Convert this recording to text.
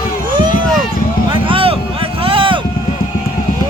ไม่เข้าไม่เข้า